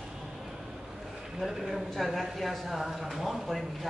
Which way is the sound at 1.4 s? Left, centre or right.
Centre.